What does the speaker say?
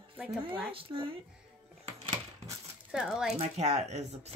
Like a black. Flashlight. So like my cat is obsessed.